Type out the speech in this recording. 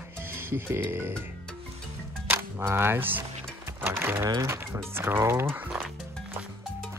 Yeah. Nice. Okay, let's go.